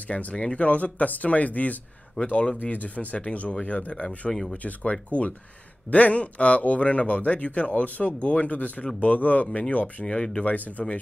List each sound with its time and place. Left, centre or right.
0.1 s speech: left
4.3 s speech: centre
5.1 s speech: left
10.0 s speech: left
10.4 s speech: left